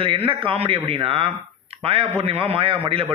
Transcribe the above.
இதில் என்ன காமெடி அப்படின்னா, மாயா பூர்ணிமா மாயா மடியில்.